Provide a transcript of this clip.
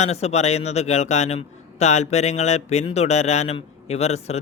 മനസ്സ് പറയുന്നത് കേൾക്കാനും താല്പര്യങ്ങളെ പിന്തുടരാനും ഇവർ.